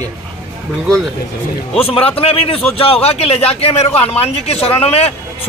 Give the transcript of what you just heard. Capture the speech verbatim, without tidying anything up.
बिल्कुल। उस मृत ने भी नहीं सोचा होगा कि ले जाके मेरे को हनुमान जी की शरण में।